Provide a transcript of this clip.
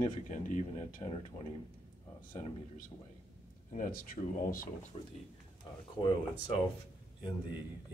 Significant even at 10 or 20 centimeters away. And that's true also for the coil itself in the